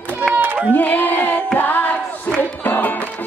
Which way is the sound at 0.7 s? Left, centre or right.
Left.